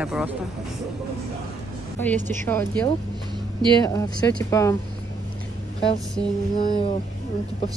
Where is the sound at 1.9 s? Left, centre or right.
Centre.